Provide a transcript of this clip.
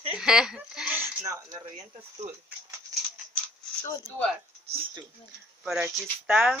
No, lo revientas tú. Tú. Por aquí está.